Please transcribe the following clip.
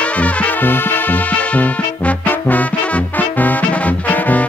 (no speech)